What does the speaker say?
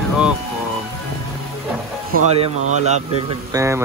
ओहो, और ये माहौल आप देख सकते हैं।